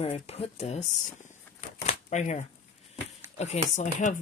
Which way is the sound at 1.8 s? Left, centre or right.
Left.